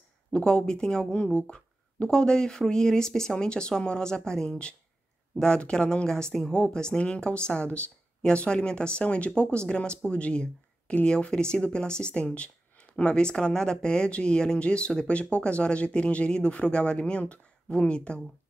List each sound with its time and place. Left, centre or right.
0.3 s speech: centre